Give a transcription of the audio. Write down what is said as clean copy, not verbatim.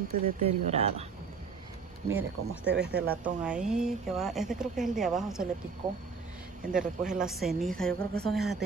Deteriorada. Mire cómo usted ve este latón ahí, que va. Este creo que es el de abajo, se le picó. El de recoge la ceniza. Yo creo que son esas.